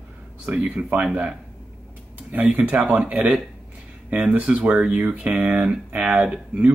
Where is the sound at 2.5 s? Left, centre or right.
Right.